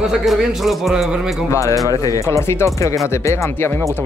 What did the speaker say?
Vas a quedar bien solo por haberme comprado. Vale, me parece bien. Colorcitos creo que no te pegan, tío. A mí me gusta.